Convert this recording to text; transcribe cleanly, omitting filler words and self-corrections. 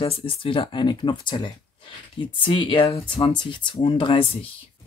Das ist wieder eine Knopfzelle. Die CR 2032.